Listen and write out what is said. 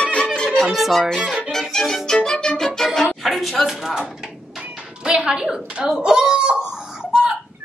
I'm sorry. How do you chug wow? Wait, how do you? Oh. Oh!